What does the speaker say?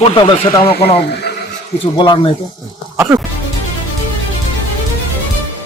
করতে হবে, সেটা আমার কোনো কিছু বলার নেই তো। আপনি।